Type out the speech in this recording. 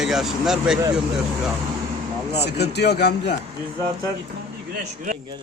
Gelsinler bekliyorum diyorsun ya. Vallahi Sıkıntı yok amca. Biz zaten Güneş güneş.